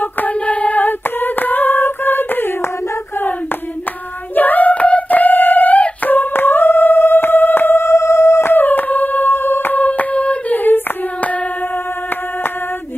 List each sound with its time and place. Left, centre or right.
0.0 s singing: left
4.4 s a sound: left
7.8 s singing bowl: left
8.5 s music: left